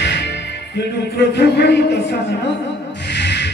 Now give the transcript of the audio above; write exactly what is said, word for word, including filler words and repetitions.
ତେଣୁ କ୍ରୋଧ ହୋଇ ଦଶାନନ।